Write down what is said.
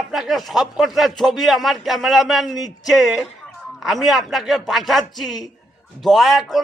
আপনাকে সব কটা ছবি আমার ক্যামেরাম্যান নিচ্ছে, আমি আপনাকে পাঠাচ্ছি, দয়া করে।